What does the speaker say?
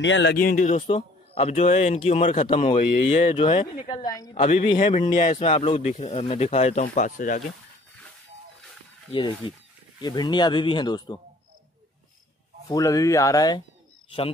भिंडियाँ लगी हुई थी दोस्तों, अब जो है इनकी उम्र ख़त्म हो गई है। ये जो है अभी भी हैं भिंडियाँ इसमें, आप लोग मैं दिखा देता हूँ पास से जाके। ये देखिए, ये भिंडियाँ अभी भी हैं दोस्तों, फूल अभी भी आ रहा है।